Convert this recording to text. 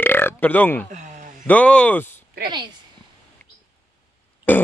Perdón. 2. 3.